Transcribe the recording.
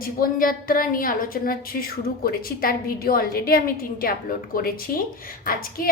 জীবনযাত্রা নিয়ে আলোচনা শুরু করেছি, তার ভিডিও অলরেডি আমি 3টে আপলোড করেছি। আজকে